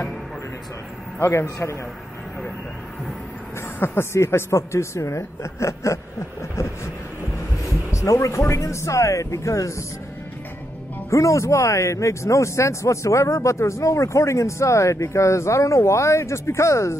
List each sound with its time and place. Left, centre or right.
1.4 s a woman's voice: left
3.8 s a woman's voice: left
7.9 s speech: left
11.1 s speech: left